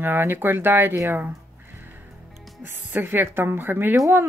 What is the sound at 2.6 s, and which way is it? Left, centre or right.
Speech, right.